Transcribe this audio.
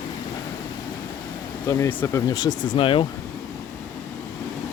To miejsce pewnie wszyscy znają.